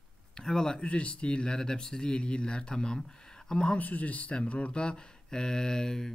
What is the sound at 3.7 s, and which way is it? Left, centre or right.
Speech, left.